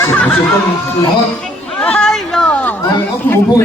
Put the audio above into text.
아이고. 앞을 못 보고.